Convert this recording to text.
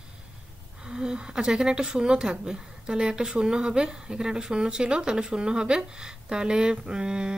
আচ্ছা, এখানে একটা শূন্য থাকবে, তাহলে একটা শূন্য হবে, এখানে একটা শূন্য ছিল, তাহলে শূন্য হবে, তাহলে।